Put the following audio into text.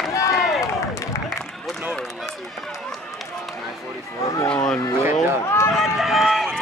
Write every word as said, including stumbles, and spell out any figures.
What Noah run last week? nine forty-four. Come on, Will.